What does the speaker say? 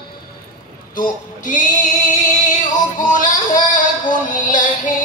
تؤتي أكلها كل حين.